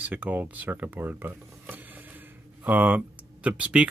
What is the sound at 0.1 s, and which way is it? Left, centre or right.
Speech, right.